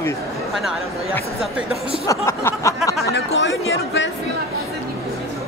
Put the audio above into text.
Pa naravno, ja sam zato i došla. A na koju njenu pesmu?